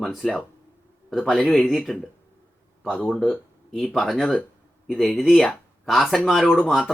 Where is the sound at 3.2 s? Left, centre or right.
Centre.